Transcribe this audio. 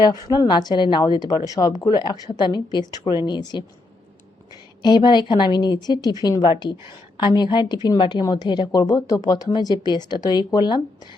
Optional, না চাইলে নাও দিতে পারো। সবগুলো একসাথে আমি পেস্ট করে নিয়েছি। এইবার এখানে আমি নিয়েছি টিফিন বাটি। আমি এখানে টিফিন বাটির মধ্যে এটা করব। তো প্রথমে যে পেস্টটা তৈরি করলাম,